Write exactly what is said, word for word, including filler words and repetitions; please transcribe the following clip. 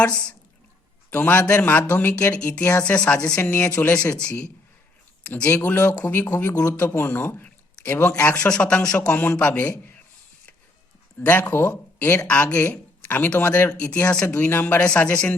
তোমাদের মাধ্যমিকের ইতিহাসে সাজেশন নিয়ে চলে এসেছি, যেগুলো খুবই খুবই গুরুত্বপূর্ণ এবং একশো শতাংশ কমন পাবে। দেখো, এর আগে আমি তোমাদের ইতিহাসে দুই নম্বরে সাজেশন।